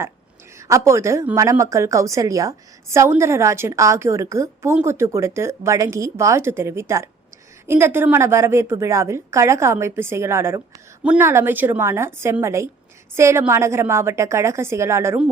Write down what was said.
அப்போது மணமக்கள் கௌசல்யா, சவுந்தரராஜன் ஆகியோருக்கு பூங்கொத்து கொடுத்து வழங்கி வாழ்த்து தெரிவித்தார். இந்த திருமண வரவேற்பு விழாவில் கழக அமைப்பு செயலாளரும் முன்னாள் அமைச்சருமான செம்மலை, சேலம் மாநகர மாவட்ட கழக செயலாளரும்